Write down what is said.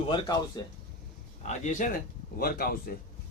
Work આવશે. આ જે છે ને વર્ક આવશે.